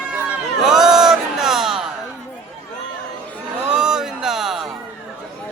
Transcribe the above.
Govinda Govinda.